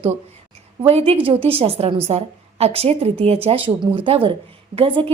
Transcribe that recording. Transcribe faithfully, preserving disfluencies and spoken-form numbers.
वैदिक ज्योतिषशास्त्रानुसार अक्षय तृतीयाच्या शुभ मुहूर्तावर गज.